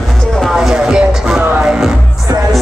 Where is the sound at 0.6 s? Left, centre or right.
Centre.